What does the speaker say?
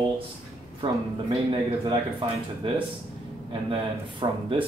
Bolts from the main negative that I could find to this, and then from this